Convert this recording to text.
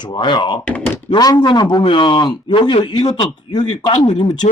좋아요. 이런 거는 보면 여기 이것도 여기 꽉 눌리면.